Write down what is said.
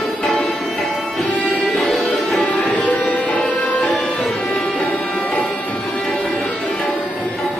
(no speech)